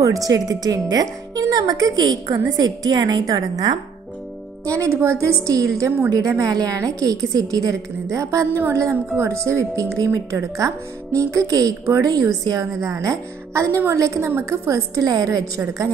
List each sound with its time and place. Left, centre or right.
0.0 s a woman's voice: right
3.3 s a woman's voice: right
4.6 s speech: right
5.5 s a woman's voice: right
14.7 s speech: right